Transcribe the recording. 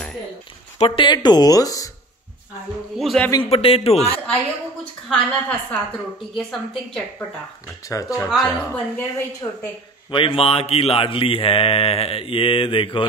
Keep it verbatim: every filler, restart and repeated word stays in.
Potatoes? Who's having potatoes? आइयो को कुछ खाना था साथ रोटी के, समथिंग चटपटा। अच्छा अच्छा तो आलू बन गए भाई छोटे। वही माँ की लाडली है ये देखो।